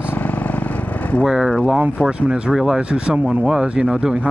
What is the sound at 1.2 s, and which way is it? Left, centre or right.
Speech, centre.